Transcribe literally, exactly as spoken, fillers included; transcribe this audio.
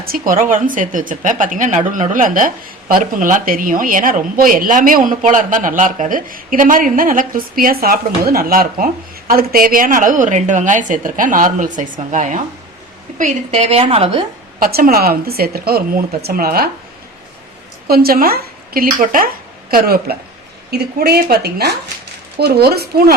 அரைச்சி குறை குறைன்னு சேர்த்து வச்சுருப்பேன். பார்த்தீங்கன்னா நடுவில் நடுவில் அந்த பருப்புங்கள்லாம் தெரியும். ஏன்னா ரொம்ப எல்லாமே ஒன்று போல் இருந்தால் நல்லா இருக்காது. இதை மாதிரி இருந்தால் நல்லா கிறிஸ்பியாக சாப்பிடும்போது நல்லாயிருக்கும். அதுக்கு தேவையான அளவு ஒரு ரெண்டு வெங்காயம் சேர்த்துருக்கேன், நார்மல் சைஸ் வெங்காயம். இப்போ இதுக்கு தேவையான அளவு பச்சை மிளகா வந்து சேர்த்துருக்கேன், ஒரு மூணு பச்சை மிளகா, கொஞ்சமாக கிள்ளி போட்ட கருவேப்பிலை. இது கூடயே பார்த்தீங்கன்னா ஒரு ஒரு ஸ்பூன்.